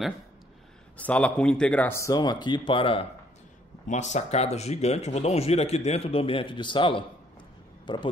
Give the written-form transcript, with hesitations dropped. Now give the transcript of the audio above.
Né? Sala com integração aqui para uma sacada gigante. Eu vou dar um giro aqui dentro do ambiente de sala para poder.